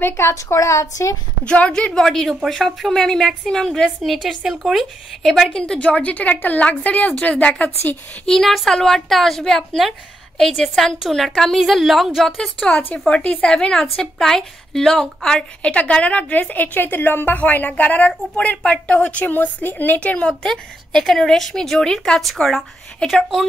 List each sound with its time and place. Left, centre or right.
0.0 s a woman's voice: left
1.4 s a woman's voice: left
2.0 s a woman's voice: centre
4.0 s a woman's voice: centre
5.5 s a woman's voice: centre
5.8 s a woman's voice: left
8.3 s a woman's voice: centre
11.0 s a woman's voice: centre
12.6 s a woman's voice: left
15.6 s a woman's voice: left
20.0 s a woman's voice: left
20.2 s a woman's voice: centre